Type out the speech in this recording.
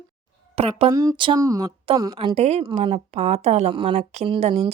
ప్రపంచం మొత్తం అంటే మన పాతాళం మన కింద నుంచి.